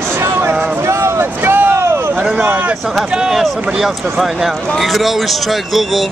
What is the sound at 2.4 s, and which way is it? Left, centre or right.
Speech, right.